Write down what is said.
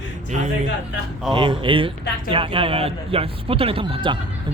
자세가 딱. 에이, 딱 저렇게 야야야, 야, 스포트라이트 한번 받자.